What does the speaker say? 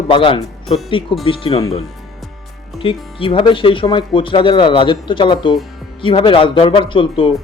বাগান সত্যিই খুব দৃষ্টিনন্দন। ঠিক কিভাবে সেই সময় কোচ রাজারা রাজত্ব চালাতো, কিভাবে রাজদরবার চলতো,